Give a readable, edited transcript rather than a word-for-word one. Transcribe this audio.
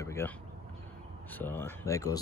There we go. So that goes.